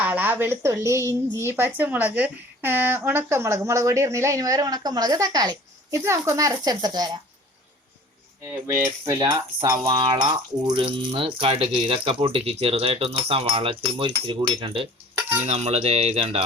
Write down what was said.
വെളുത്തുള്ളി, ഇഞ്ചി, പച്ചമുളക്, ഉണക്കമുളക്, മുളക് പൊടി ഇടുന്നില്ല, അതിന് പകരം ഉണക്കമുളക്, തക്കാളി. ഇത് നമുക്കൊന്ന് അരച്ചെടുത്തിട്ട് വരാം. വേപ്പില, സവാള, ഉഴുന്ന്, കടുക് ഇതൊക്കെ പൊട്ടിച്ച് ചെറുതായിട്ടൊന്ന് സവാള ഇത്തിരി മൊരിച്ചിരി കൂടിയിട്ടുണ്ട്. ഇനി നമ്മളത് ഇതുണ്ട.